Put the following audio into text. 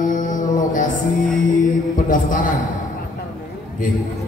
Lokasi pendaftaran. Oke.